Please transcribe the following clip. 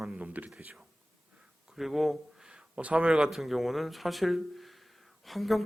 놈들이 되죠. 그리고 사무엘 같은 경우는 사실 환경